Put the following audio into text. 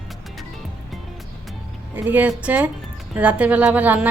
এদিকে হচ্ছে রাতের বেলা আবার রান্না।